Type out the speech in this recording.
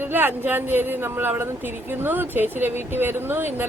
5-ാം തീയതി നമ്മൾ അവിടെ നിന്ന് തിരിക്കുന്നു, ചേച്ചിയുടെ വീട്ടിൽ വരുന്നു. ഇന്നലെ.